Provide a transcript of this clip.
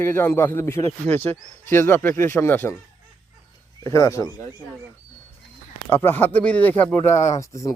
থেকে জানবো আসলে বিষয়টা কি হয়েছে। সিরাজ ভাই, আপনি একটু সামনে আসেন, এখানে আসেন। আপনার হাতে বেরিয়ে রেখে আপনি ওটা আসতেছেন।